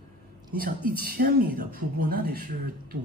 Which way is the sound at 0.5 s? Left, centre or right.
Right.